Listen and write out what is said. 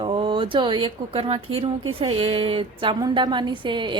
તો જો એક કુકરમાં ખીર મૂકી છે, એ ચામુંડામાની છે.